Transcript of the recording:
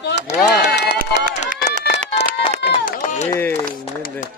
Эй, менде.